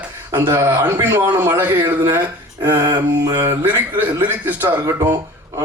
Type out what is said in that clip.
அந்த அன்பின் வானம் அழகை எழுதின லிரிக்ஸிஸ்டாக இருக்கட்டும்.